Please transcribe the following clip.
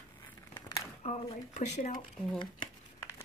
I'll like push it out.